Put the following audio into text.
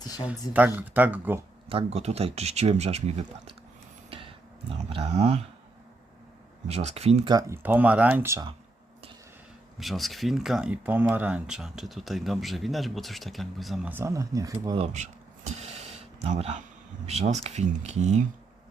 Ty się odzywasz. Tak go tutaj czyściłem, że aż mi wypadł. Dobra. Brzoskwinka i pomarańcza. Brzoskwinka i pomarańcza. Czy tutaj dobrze widać? Bo coś tak jakby zamazane? Nie, chyba dobrze. Dobra. Brzoskwinki.